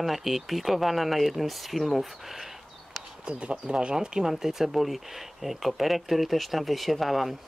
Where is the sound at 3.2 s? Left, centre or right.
Right.